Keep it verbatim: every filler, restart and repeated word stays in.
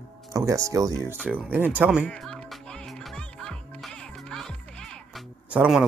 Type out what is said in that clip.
Oh, we got skills to use too. They didn't tell me. So I don't wanna